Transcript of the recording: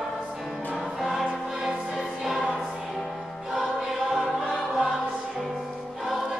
I'll fly to places yet unseen, go beyond my wildest dreams. Know that.